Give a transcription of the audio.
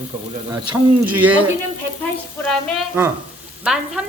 청주에 거기는 180g에 13,000.